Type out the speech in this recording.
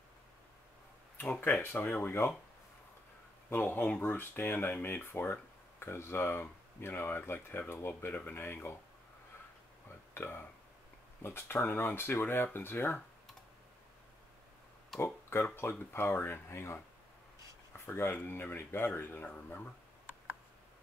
Okay, so here we go. Little homebrew stand I made for it because, you know, I'd like to have a little bit of an angle. But let's turn it on and see what happens here. Oh, got to plug the power in. Hang on. I forgot I didn't have any batteries in it, remember?